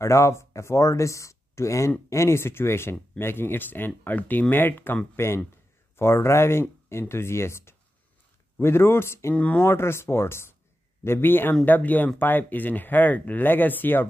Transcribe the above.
Adapt effortless to any situation, making it an ultimate companion for driving enthusiasts. With roots in motorsports, the BMW M5 is inherited legacy of